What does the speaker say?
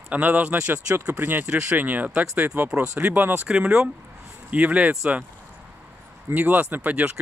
Она должна сейчас четко принять решение. Так стоит вопрос. Либо она с Кремлем и является негласной поддержкой.